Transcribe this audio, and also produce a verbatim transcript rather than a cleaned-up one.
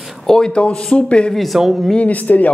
Ou então supervisão ministerial.